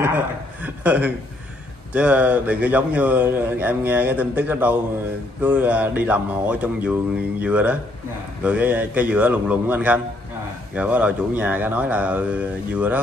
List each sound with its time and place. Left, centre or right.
0.6 s chuckle: centre
2.0 s speech: centre